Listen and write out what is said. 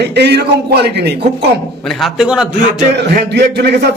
এইরকম কোয়ালিটি নেই, খুব কম। মানে হাতে গোনা দুই একজন। হ্যাঁ, দুই একজনের কাছে।